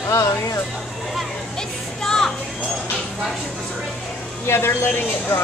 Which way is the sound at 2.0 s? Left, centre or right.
Centre.